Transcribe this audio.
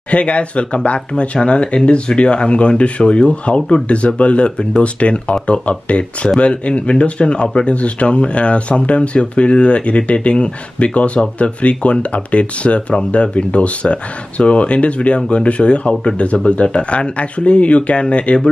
Hey guys, welcome back to my channel. In this video, I'm going to show you how to disable the Windows 10 auto updates. Well, in Windows 10 operating system, sometimes you feel irritating because of the frequent updates from the Windows. So in this video, I'm going to show you how to disable that. And actually, you can able